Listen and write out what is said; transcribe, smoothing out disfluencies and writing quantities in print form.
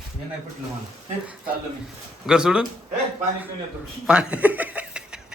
हे नाही पटलं मला. हे, चाललो मी. घर सोडून. हे, पाणी पिऊन येतो. पाणी.